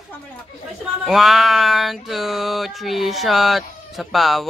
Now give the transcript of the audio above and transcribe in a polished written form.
One, two, three, shot. Isa pa.